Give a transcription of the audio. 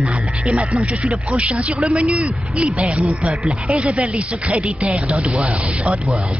Et maintenant je suis le prochain sur le menu. Libère mon peuple et révèle les secrets des terres d'Oddworld. Oddworld.